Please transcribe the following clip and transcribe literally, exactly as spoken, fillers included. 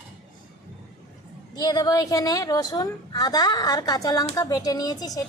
দিয়ে দেবো এখানে রসুন, আদা আর কাঁচা লঙ্কা বেটে নিয়েছি সেটা।